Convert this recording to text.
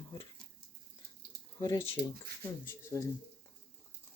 Горяченько. Ну, сейчас возьму.